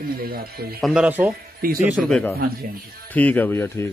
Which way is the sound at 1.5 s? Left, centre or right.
Right.